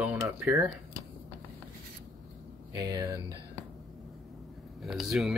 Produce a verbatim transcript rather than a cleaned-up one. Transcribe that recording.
Phone up here, and I'm gonna zoom